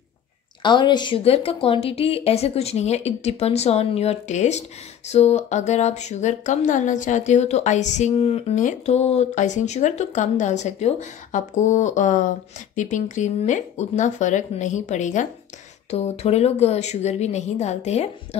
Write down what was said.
और शुगर का क्वांटिटी ऐसे कुछ नहीं है, it depends on your taste. So अगर आप शुगर कम डालना चाहते हो तो आइसिंग में तो आइसिंग शुगर तो कम डाल सकते हो, आपको व्हिपिंग क्रीम में उतना फ़र्क नहीं पड़ेगा। तो थोड़े लोग शुगर भी नहीं डालते हैं।